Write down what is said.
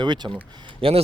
Не витягну. Я не